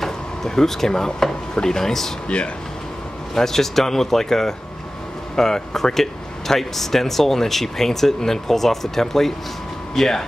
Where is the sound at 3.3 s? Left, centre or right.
Centre.